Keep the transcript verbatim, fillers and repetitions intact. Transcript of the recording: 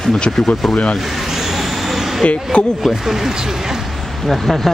Non c'è più quel problema lì. E comunque Sono in Cina.